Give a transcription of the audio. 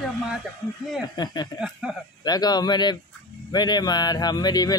จะมาจากกรุงเทพ แล้วก็ไม่ได้มาทำไม่ดีไม่